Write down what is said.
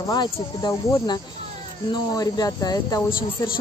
Хорватию, куда угодно. Но, ребята, это очень совершенно.